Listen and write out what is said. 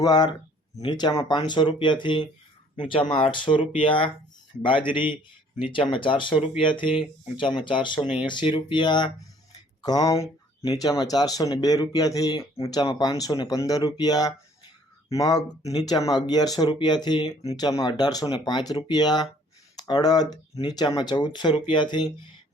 જુવાર નીચામાં 500 રૂપિયાથી ઊંચામાં 800 રૂપિયા. બાજરી નીચામાં 400 રૂપિયાથી ઊંચામાં 480 રૂપિયા. ઘઉં નીચામાં 402 રૂપિયાથી ઊંચામાં 515 રૂપિયા. મગ નીચામાં 1100 રૂપિયાથી ઊંચામાં 1805 રૂપિયા. અડદ નીચામાં 1400 રૂપિયાથી.